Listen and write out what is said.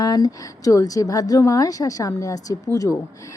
চলছে ভাদ্র মাস আর সামনে আসছে পুজো।